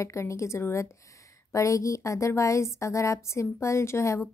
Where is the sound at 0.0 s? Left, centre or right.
Left.